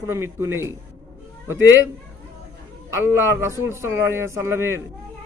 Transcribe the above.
কোনো মৃত্যু নেই। অতএব আল্লাহ রাসূল সাল্লাল্লাহু আলাইহি সাল্লামের